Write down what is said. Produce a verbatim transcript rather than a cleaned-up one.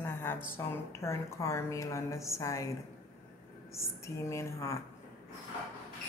I have some turned cornmeal on the side, steaming hot.